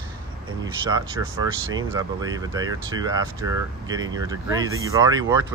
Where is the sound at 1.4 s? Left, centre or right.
Centre.